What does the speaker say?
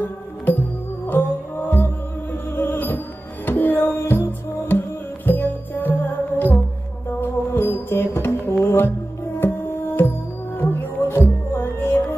ม ลงชมเพียงเจ้า ต้องเจ็บปวดร้าวอยู่ชั่วนิรั